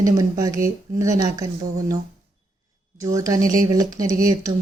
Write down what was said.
മുൻപാകെ ഉന്നതനാക്കാൻ പോകുന്നു. ജോർദാനിലെ വെള്ളത്തിനരികെ.